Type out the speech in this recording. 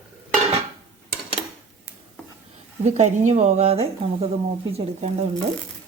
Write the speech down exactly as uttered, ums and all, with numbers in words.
ഇത് കരിഞ്ഞു പോകാതെ നമുക്കത് മൂപ്പിച്ചെടുക്കേണ്ടതുണ്ട്.